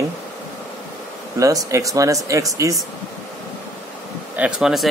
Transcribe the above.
Plus x minus x is x minus.